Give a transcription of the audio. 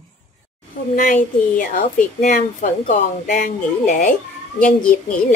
Hôm nay thì ở Việt Nam vẫn còn đang nghỉ lễ, nhân dịp nghỉ lễ.